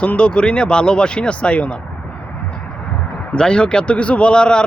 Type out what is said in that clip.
পছন্দ করি না, ভালোবাসি না, চাইও না। যাই হোক, এত কিছু বলার আর।